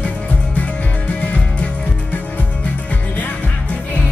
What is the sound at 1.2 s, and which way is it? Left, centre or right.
Music, left.